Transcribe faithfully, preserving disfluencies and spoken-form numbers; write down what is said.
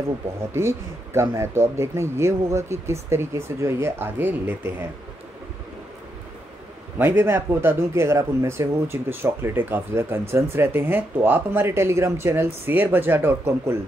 वो बहुत ही कम है। तो अब देखना ये होगा कि किस तरीके से जो है ये आगे लेते हैं। वहीं पे मैं आपको बता दूं कि अगर आप उनमें से हो जिनके स्टॉक रिलेटेड काफ़ी ज़्यादा कंसर्न्स रहते हैं तो आप हमारे Telegram channel share बाजार डॉट कॉम को।